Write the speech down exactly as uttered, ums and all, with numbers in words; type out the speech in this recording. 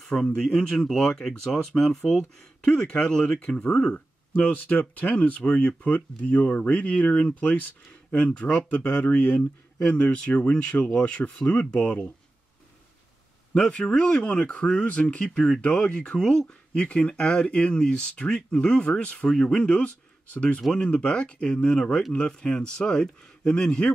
From the engine block exhaust manifold to the catalytic converter. Now step ten is where you put the, your radiator in place and drop the battery in, and there's your windshield washer fluid bottle. Now if you really want to cruise and keep your doggy cool, you can add in these street louvers for your windows. So there's one in the back and then a right and left hand side. And then here